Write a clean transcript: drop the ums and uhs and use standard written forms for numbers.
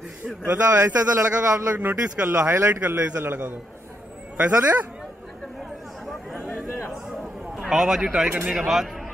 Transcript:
बताओ, ऐसा ऐसा लड़का को आप लोग नोटिस कर लो, हाईलाइट कर लो ऐसा लड़का को। पैसा दे। पाव भाजी ट्राई करने के बाद।